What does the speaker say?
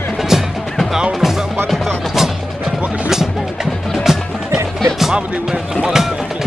I don't know nothing about you talking about. Fucking Super Bowl. Why would they win some other?